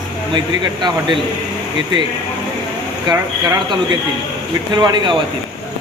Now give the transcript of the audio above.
मैत्रीकट्टा hotel येथे कराड तालुक्यातील विठ्ठलवाडी गावातील.